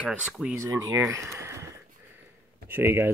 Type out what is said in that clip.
Kind of squeeze in here. Show you guys.